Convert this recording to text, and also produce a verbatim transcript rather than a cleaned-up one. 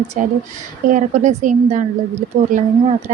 വെച്ചാൽ ഏറെക്കുറെ സെയിം ഇതാണല്ലോ. ഇതിലിപ്പോൾ ഉരുളക്കിഴങ്ങ് മാത്രമേ.